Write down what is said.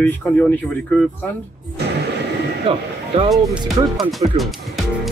Ich konnte ja auch nicht über die Köhlbrand. Ja, da oben ist die Köhlbrandbrücke.